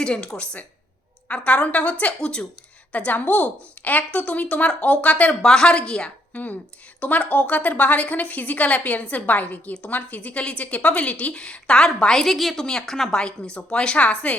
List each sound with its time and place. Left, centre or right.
0.0 s a woman's voice: centre
2.9 s a woman's voice: left
5.3 s a woman's voice: centre
6.3 s a woman's voice: left